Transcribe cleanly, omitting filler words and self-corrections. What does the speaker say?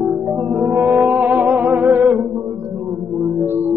I was always.